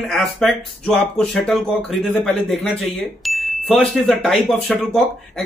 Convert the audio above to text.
Aspects जो आपको shuttlecock खरीदने से पहले देखना चाहिए। First is the type of shuttlecock.